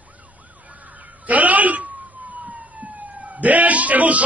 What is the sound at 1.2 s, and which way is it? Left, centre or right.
Speech, right.